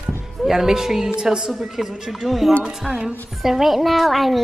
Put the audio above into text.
You gotta make sure you tell Superkids what you're doing all the time. So right now I'm